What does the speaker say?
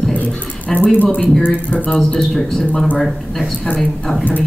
And we will be hearing from those districts in one of our next upcoming.